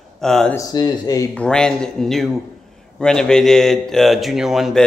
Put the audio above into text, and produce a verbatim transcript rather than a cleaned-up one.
Uh, this is a brand new renovated uh, junior one bed.